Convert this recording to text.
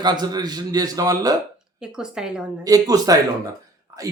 Concentration చేసిన వాళ్ళు ఎక్కువ స్థాయిలో ఉన్నారు. ఎక్కువ స్థాయిలో ఉన్నారు.